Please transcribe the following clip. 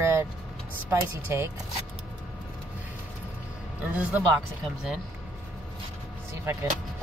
Red spicy take. And this is the box it comes in. Let's see if I can.